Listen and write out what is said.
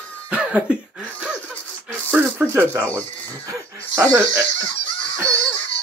Forget that one.